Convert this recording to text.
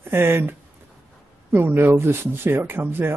And we'll knurl this and see how it comes out.